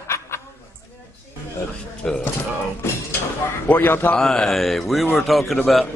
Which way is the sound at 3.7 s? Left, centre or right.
Left.